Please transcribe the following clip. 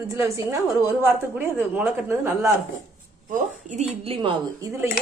ஃப்ரிட்ஜில் வச்சிங்கன்னா ஒரு வாரத்துக்கு கூட அது முளை கட்டினது நல்லா இருக்கும். இப்போ இது இட்லி மாவு. இதுலயும்